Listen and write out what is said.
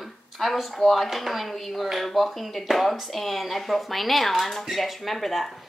I was vlogging when we were walking the dogs and I broke my nail. I don't know if you guys remember that.